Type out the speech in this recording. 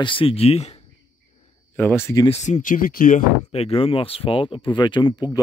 Ela vai seguir nesse sentido aqui, ó, pegando o asfalto, aproveitando um pouco do